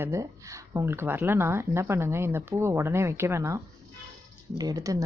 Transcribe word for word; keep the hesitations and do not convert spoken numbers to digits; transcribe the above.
உங்களுக்கு வரலன்னா என்ன பண்ணுங்கள், இந்த பூவை உடனே வைக்க வேணாம். இப்படி எடுத்து இந்த